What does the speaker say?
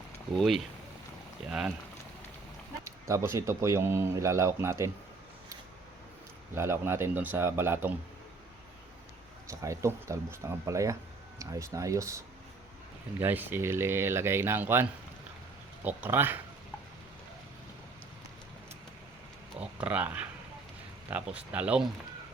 Uy. Yan. Tapos ito po yung ilalahok natin. Ilalahok natin doon sa balatong. Saka ito, talbos ng ampalaya. Ayos na ayos. Yan guys, ilagay na ang kwan. Okra. Okra. Tapos talong.